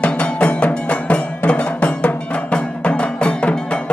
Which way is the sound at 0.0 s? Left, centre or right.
Left.